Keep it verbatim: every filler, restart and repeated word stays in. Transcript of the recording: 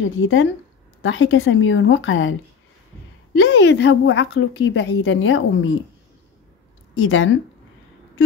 جديدا؟ ضحك سمير وقال: لا يذهب عقلك بعيدا يا أمي. إذن.